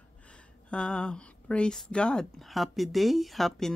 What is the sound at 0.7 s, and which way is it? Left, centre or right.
Speech, centre.